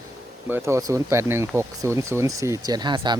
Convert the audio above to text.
เบอร์โทร 0816004753